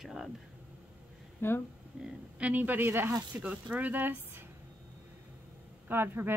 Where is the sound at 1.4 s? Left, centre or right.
Left.